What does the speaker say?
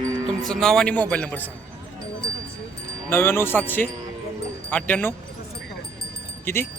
तुमचं नाव आणि mobile number सांगा. 99798 किती?